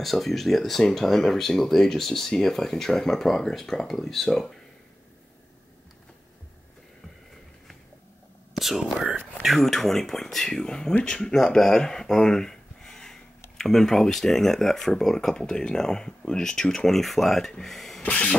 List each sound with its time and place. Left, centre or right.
0.0 s speech: centre
8.5 s whispering: centre
9.6 s speech: centre
18.0 s a sound: left